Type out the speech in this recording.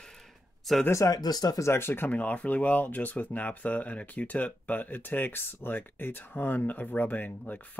So this stuff is actually coming off really well just with naphtha and a Q-tip, but it takes like a ton of rubbing, like